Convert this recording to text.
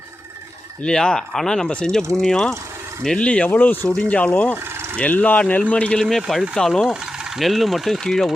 இல்லையா? ஆனால் நம்ம செஞ்ச புண்ணியம், நெல் எவ்வளவு சொடிஞ்சாலும் எல்லா நெல்மணிகளுமே பழுத்தாலும் நெல் மட்டும் கீழே.